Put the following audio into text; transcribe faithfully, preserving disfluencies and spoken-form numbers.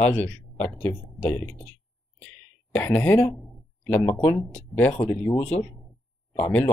Azure Active Directory. إحنا هنا لما كنت باخد ال user بعمل له.